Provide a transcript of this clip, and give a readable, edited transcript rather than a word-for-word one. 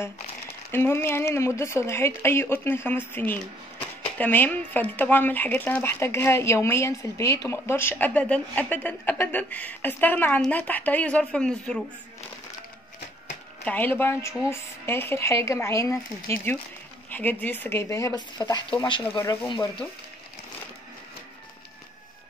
المهم يعني ان مدة صلاحية اي قطن 5 سنين، تمام. فدي طبعا من الحاجات اللي أنا بحتاجها يوميا في البيت، وما أقدرش ابدا ابدا ابدا استغنى عنها تحت اي ظرف من الظروف. تعالوا بقى نشوف آخر حاجة معانا في الفيديو. الحاجات دي لسه جايباها بس فتحتهم عشان اجربهم برضو.